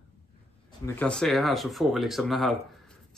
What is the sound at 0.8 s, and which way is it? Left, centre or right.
Speech, centre.